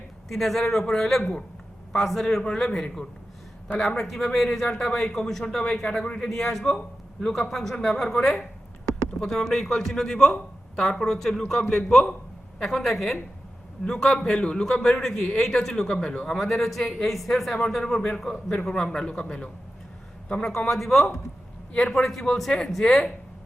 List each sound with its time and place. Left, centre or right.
0.3 s a man's voice: centre
3.8 s a man's voice: centre
16.4 s a man's voice: centre; by 19.5 s left
20.7 s a man's voice: centre
21.7 s a man's voice: centre